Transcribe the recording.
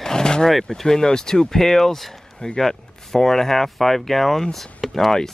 All right, between those two pails, we got 4.5, 5 gallons. Nice.